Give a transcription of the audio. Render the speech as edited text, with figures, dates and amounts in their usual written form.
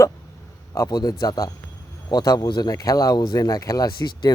আপদের জাতা, কথা বোঝে না, খেলা বোঝে না, খেলার সিস্টেম।